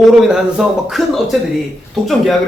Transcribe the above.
코오롱이나 한성 뭐 큰 업체들이 독점 계약을.